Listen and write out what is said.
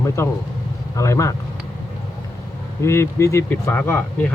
ไม่ต้อง อะไรมาก วิธีปิดฝาก็นี่ครับ